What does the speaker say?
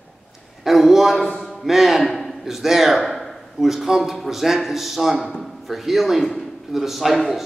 And one man is there who has come to present his son for healing to the disciples.